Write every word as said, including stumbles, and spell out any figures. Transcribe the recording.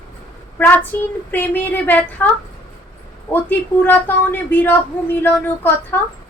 প্রাচীন প্রেমের ব্যথা, অতি পুরাতন বিরহ মিলন কথা।